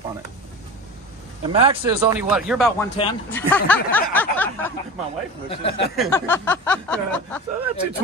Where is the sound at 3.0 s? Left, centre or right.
Centre.